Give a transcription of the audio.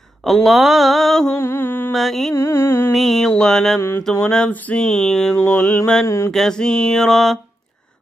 اللهم إني ظلمت نفسي ظلما كثيرا.